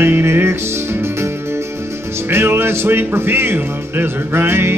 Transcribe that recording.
Phoenix, smell that sweet perfume of desert rain.